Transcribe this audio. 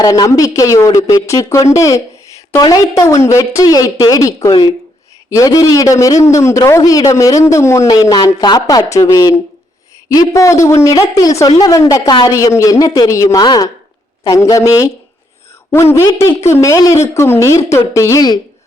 நம்பிக்கையோடு பெற்றுக்கொண்டு தொலைத்த உன் வெற்றியை தேடிக்கொள். எதிரியிடமிருந்தும் துரோகியிடமிருந்தும் உன்னை நான் காப்பாற்றுவேன். இப்போது உன்னிடத்தில் சொல்ல வந்த காரியம் என்ன தெரியுமா தங்கமே? உன் வீட்டிற்கு மேலிருக்கும் நீர்த்தொட்டியில்